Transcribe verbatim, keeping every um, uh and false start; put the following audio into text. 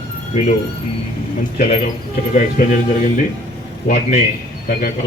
వీళ్ళు మ్, మంచి అలాగా చక్కగా ఎక్స్ప్లెయిన్ చేయడం జరిగింది. వాటిని రకరకాల.